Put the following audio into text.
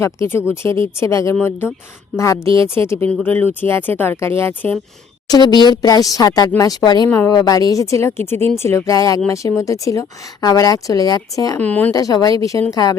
সব কিছু গুছিয়ে দিচ্ছে ব্যাগের মধ্যে, ভাত দিয়েছে, টিফিনগুলো লুচি আছে, তরকারি আছে। আসলে বিয়ের প্রায় 7-8 মাস পরে মা বাবা বাড়ি এসেছিলো, কিছুদিন ছিল, প্রায় 1 মাসের মতো ছিল, আবার আজ চলে যাচ্ছে। মনটা সবারই ভীষণ খারাপ।